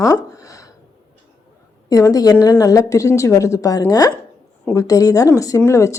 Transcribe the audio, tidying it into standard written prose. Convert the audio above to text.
இது வந்து எண்ணெய் நல்லா பிரிஞ்சு வருது பாருங்கள். உங்களுக்கு தெரியுதா? நம்ம சிம்மில் வச்சு.